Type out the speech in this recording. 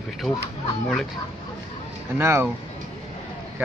Stroef, moeilijk. En nou.